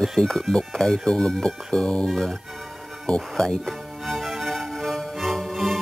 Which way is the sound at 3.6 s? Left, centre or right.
Centre.